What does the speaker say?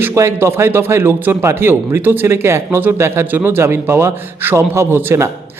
কয়েক দফায় দফায় লোকজন পাঠিয়েও মৃত ছেলেকে এক নজর দেখার জন্য জামিন পাওয়া সম্ভব হচ্ছে না।